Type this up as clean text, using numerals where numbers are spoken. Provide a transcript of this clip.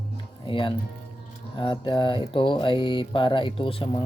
Ayan. At ito ay para ito sa mga